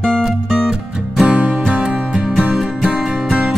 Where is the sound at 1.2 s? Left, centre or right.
Right.